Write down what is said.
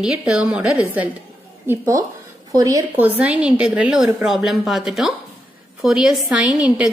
டேர்மோட result. இப்போ Fourier cosine இன்டெகிரல்ல ஒரு problem பார்த்துட்டோம். Fourier sine integral.